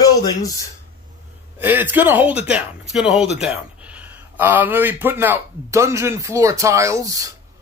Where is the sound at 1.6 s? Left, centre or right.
Centre.